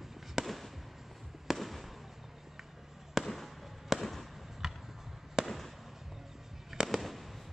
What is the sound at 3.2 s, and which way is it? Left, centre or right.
Fireworks, centre.